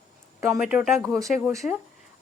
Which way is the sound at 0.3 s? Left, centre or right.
Centre.